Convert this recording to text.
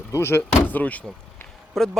Дуже зручно.